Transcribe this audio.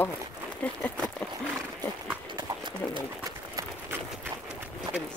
Oh. Look at these.